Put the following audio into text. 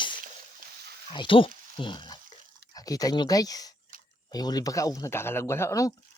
Ah, ito. Nakita nyo guys. May huli baga oh, nagkakalagwala ano.